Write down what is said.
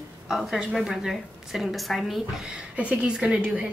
Oh, there's my brother sitting beside me. I think he's gonna do his.